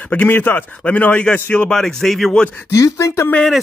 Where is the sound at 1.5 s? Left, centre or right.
Centre.